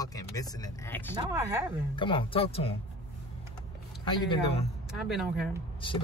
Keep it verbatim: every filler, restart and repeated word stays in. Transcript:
Fucking missing in action. No, I haven't. Come on, talk to him. How you been Hey, y'all. doing? I've been okay. She